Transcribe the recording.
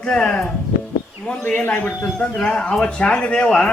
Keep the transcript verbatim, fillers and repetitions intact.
ಮುಂದೆ ಏನಾಗ್ಬಿಡ್ತಂತಂದ್ರ ಅವ ಚಾಂಗದೇವ.